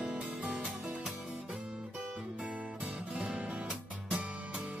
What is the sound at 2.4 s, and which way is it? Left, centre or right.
Music, right.